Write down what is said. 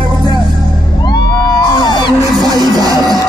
Revival.